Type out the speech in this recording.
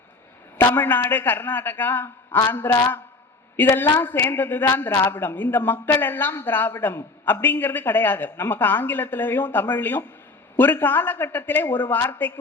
தமிழ்நாடு, கர்நாடகா, ஆந்திரா இதெல்லாம் சேர்ந்ததுதான் திராவிடம். இந்த மக்கள் எல்லாம் திராவிடம் அப்படிங்கிறது கிடையாது. நமக்கு ஆங்கிலத்திலையும் தமிழ்லையும் ஒரு காலகட்டத்திலே ஒரு வார்த்தைக்கு.